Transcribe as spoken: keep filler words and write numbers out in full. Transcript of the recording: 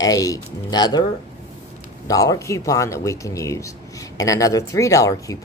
another dollar coupon that we can use and another three dollar coupon.